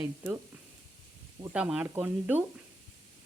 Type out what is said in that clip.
ಇತ್ತು. ಊಟ ಮಾಡಿಕೊಂಡು.